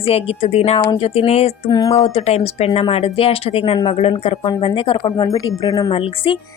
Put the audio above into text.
ಆಗಿತ್ತು ದಿನ. ಅವನ ಜೊತೆನೇ ತುಂಬ ಹೊತ್ತು ಟೈಮ್ ಸ್ಪೆಂಡ್ನ ಮಾಡಿದ್ವಿ. ಅಷ್ಟೊತ್ತಿಗೆ ನನ್ನ ಮಗಳನ್ನ ಕರ್ಕೊಂಡು ಬಂದೆ. ಕರ್ಕೊಂಡು ಬಂದ್ಬಿಟ್ಟು ಇಬ್ಬರನ್ನು ಮಲಗಿಸಿ.